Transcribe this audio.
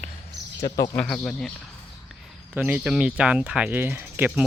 จะตกนะครับวันนี้ ตัวนี้จะมีจานไถเก็บ